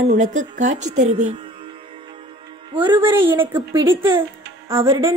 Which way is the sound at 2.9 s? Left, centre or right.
Centre.